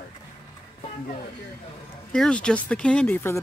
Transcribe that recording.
Here's just the candy for the